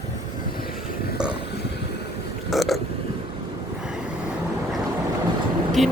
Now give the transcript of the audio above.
3।